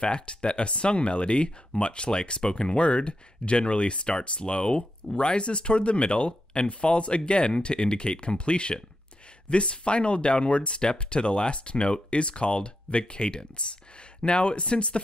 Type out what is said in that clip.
Fact that a sung melody, much like spoken word, generally starts low, rises toward the middle, and falls again to indicate completion. This final downward step to the last note is called the cadence. Now, since the